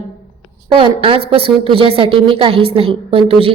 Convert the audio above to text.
पण आजपासून तुझ्यासाठी मी काहीच नाही, पण तुझी.